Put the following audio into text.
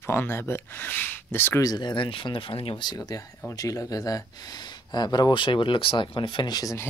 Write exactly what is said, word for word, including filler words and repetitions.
Put on there, but the screws are there. Then from the front, you obviously got the L G logo there. Uh, but I will show you what it looks like when it finishes in here.